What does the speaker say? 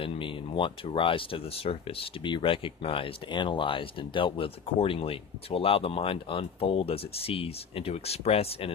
In me and want to rise to the surface, to be recognized, analyzed, and dealt with accordingly, to allow the mind to unfold as it sees, and to express and